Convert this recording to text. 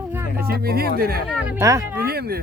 อาชีพมีทีมดิเนี่ย ฮะ มีทีมดิ